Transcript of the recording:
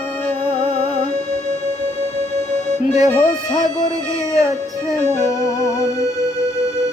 দেহ সাগর গিয়াছে মোর।